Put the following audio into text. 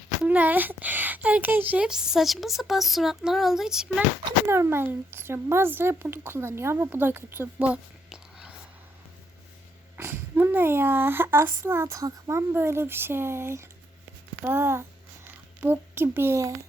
Bu ne? Arkadaşlar, hepsi saçma sapan suratlar olduğu için ben en normalini tutuyorum. Bazıları bunu kullanıyor ama bu da kötü. Bu. Bu ne ya? Asla takmam böyle bir şey. Bok gibi.